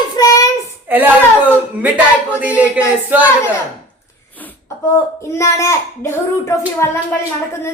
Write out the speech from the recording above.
Friends, എല്ലാവർക്കും മിഠായി പൊതിയിലേക്ക് സ്വാഗതം. അപ്പോ ഇന്നാണ് നെഹ്റു ട്രോഫി വള്ളംകളി നടക്കുന്നത്.